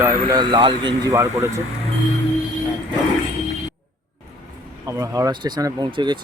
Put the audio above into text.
বলে লাল গেঞ্জি বার করেছে। আমরা হাওড়া স্টেশনে পৌঁছে গেছি।